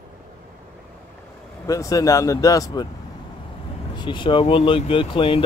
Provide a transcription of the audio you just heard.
Been sitting out in the dust, but she sure will look good cleaned